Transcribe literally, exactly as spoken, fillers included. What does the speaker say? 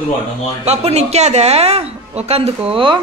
பப்பு நிக்காத, உக்காந்துக்கோ.